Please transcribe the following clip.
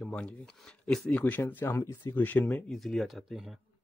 बन जाएगी। इस इक्वेशन से हम इस इक्वेशन में इजीली आ जाते हैं।